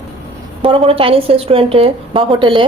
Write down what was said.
বড় বড় চাইনিজ রেস্টুরেন্টে বা হোটেলে।